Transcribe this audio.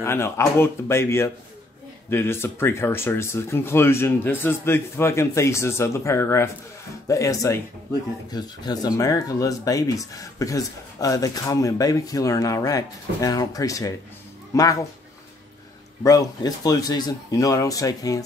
I know. I woke the baby up. Dude, it's a precursor. It's the conclusion. This is the fucking thesis of the paragraph, the essay. Look at it, because America loves babies. Because they call me a baby killer in Iraq, and I don't appreciate it. Michael, bro, it's flu season. You know I don't shake hands.